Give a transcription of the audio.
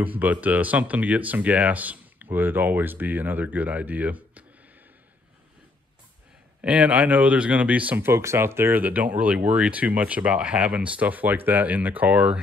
But something to get some gas would always be another good idea. And I know there's going to be some folks out there that don't really worry too much about having stuff like that in the car.